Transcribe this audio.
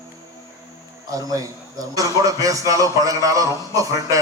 அருமை தர்ம கூட பேசினாலும் பழகினாலும் ரொம்ப ஃப்ரெண்டா.